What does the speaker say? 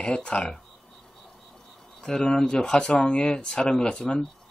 해탈. 때로는 이제 화성에 사람이 갔지만.